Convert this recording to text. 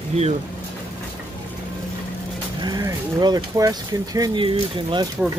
Here. All right, well, the quest continues unless we're